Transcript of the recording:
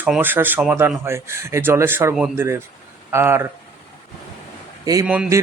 সমস্যার সমাধান হয় এই জলেশ্বর মন্দিরের। আর এই মন্দির।